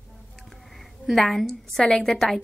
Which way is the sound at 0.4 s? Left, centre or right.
Centre.